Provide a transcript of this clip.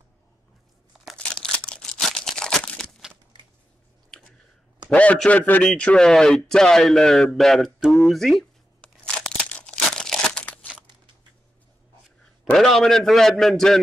Portrait for Detroit, Tyler Bertuzzi. Predominant for Edmonton,